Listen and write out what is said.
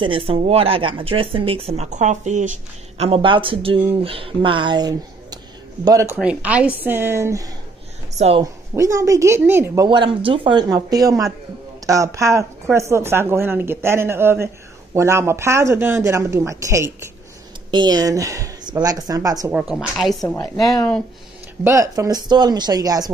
In some water. I got my dressing mix and my crawfish. I'm about to do my buttercream icing. So we're gonna be getting in it. But what I'm gonna do first, I'm gonna fill my pie crust up so I can go ahead and get that in the oven. When all my pies are done, then I'm gonna do my cake. And but like I said, I'm about to work on my icing right now. But from the store, let me show you guys.